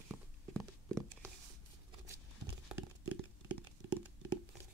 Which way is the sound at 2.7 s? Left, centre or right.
Right.